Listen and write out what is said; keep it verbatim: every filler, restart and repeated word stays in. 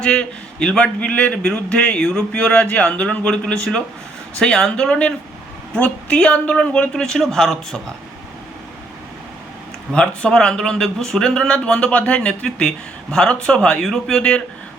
যে ইলবার্ট বিলের বিরুদ্ধে ইউরোপীয়রা যে আন্দোলন গড়ে তুলেছিল, সেই আন্দোলনের প্রতি আন্দোলন গড়ে তুলেছিল ভারত সভা। ভারত সভার আন্দোলন দেখব। সুরেন্দ্রনাথ বন্দ্যোপাধ্যায়ের নেতৃত্বে ভারত সভা ইউরোপীয়দের।